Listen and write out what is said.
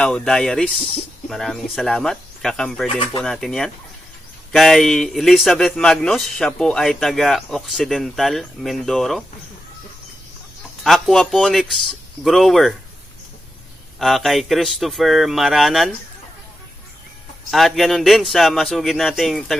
Diaries. Maraming salamat. Kakamper din po natin yan. Kay Elizabeth Magnus, siya po ay taga Occidental Mindoro. Aquaponics Grower, kay Christopher Maranan. At ganun din sa masugid nating taga